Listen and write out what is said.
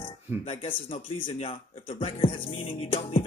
I guess there's no pleasing y'all. If the record has meaning, you don't leave.